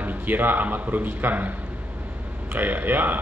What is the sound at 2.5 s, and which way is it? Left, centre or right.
Speech, right.